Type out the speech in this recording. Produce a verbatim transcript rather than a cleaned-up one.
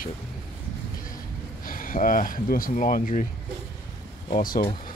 Uh, I'm doing some laundry. Also,